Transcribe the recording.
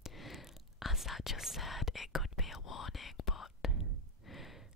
As that just said, it could be a warning, but.